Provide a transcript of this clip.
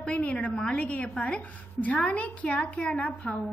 போய் நீ என்னோட மாளிகையை பாரு. ஜானே கியா கியா நா பாவோ.